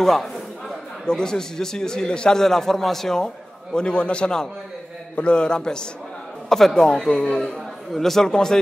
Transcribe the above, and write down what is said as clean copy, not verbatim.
Louga. Donc je suis aussi le chargé de la formation au niveau national pour le RAMPES. En fait, donc, le seul conseil.